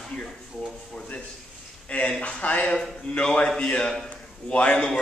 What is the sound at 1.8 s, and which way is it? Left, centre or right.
Speech, left.